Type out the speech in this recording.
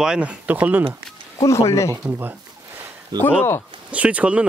भएन, त्यो खोल्नु न। कुन खोल्ने? खोल्नु भयो। कुन हो? स्विच खोल्नु न।